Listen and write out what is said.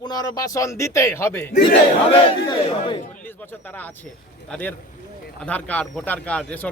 পুনর্বাসন দিতে হবে। 40 বছর তারা আছে, তাদের Aadhaar card, voter card, ration.